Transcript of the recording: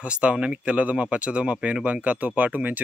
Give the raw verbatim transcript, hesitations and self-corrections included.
వస్తూ ఉన్నాయి. మీకు తెల్లదోమ, పచ్చదోమ, పేనుబంకతో పాటు మంచి.